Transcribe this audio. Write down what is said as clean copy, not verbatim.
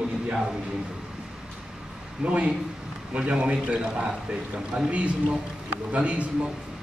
Di dialogo di confronto. Noi vogliamo mettere da parte il campanilismo, il localismo.